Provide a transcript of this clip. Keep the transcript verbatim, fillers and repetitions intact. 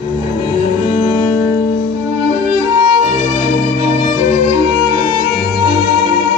(no speech)